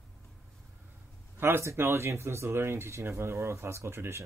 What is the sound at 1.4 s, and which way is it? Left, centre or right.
Speech, right.